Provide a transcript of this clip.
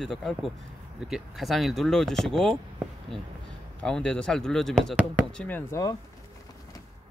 도 깔고 이렇게 가상일 눌러주시고, 예, 가운데도 살 눌러주면서 통통 치면서.